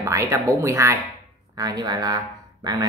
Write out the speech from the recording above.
742. Như vậy là bạn này.